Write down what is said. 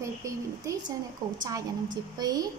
ពេល2វិនាទីចឹងអ្នកគ្រូចែកអានឹងជា2។